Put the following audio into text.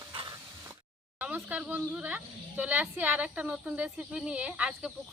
নমস্কার বন্ধুরা, চলে আসছি আর একটা নতুন রেসিপি নিয়ে। আজকে।